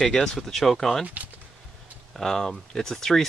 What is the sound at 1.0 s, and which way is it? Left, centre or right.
Speech, right.